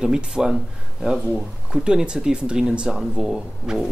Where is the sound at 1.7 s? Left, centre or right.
Centre.